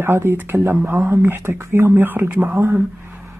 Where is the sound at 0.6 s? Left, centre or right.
Right.